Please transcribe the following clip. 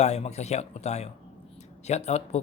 Tayo, magsa-shout po tayo. Shout out po.